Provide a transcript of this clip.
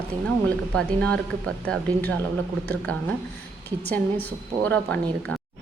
பார்த்திங்கன்னா உங்களுக்கு 16க்கு 10 அப்படின்ற அளவில் கொடுத்துருக்காங்க. கிச்சனுமே சூப்பராக பண்ணியிருக்காங்க.